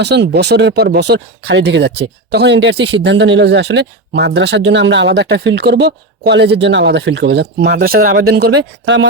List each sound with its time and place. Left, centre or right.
0.0 s speech: right